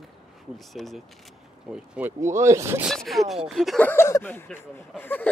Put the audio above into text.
Хули себя взять. Ой, ой, ой.